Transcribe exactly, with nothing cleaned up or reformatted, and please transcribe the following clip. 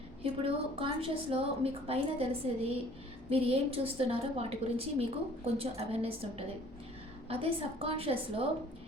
ఇప్పుడు కాన్షియస్లో మీకు పైన తెలిసేది మీరు ఏం చూస్తున్నారో వాటి గురించి మీకు కొంచెం అవేర్నెస్ ఉంటుంది. అదే సబ్ కాన్షియస్లో.